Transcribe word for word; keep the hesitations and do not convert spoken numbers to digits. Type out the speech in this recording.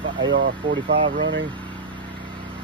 A R forty-five running.